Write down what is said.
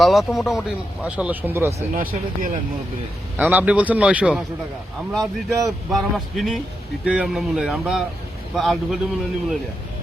কালা তো মোটামুটি মাশাআল্লাহ সুন্দর আছে। 900 দিয়ে মুরব্বী। এখন আপনি বলছেন 900। 900 টাকা। আমরা যেটা 12 মাস কিনি এটাই আমরা মূল্য, আমরা আলটু ফালটু মূল্য নি মূল্য।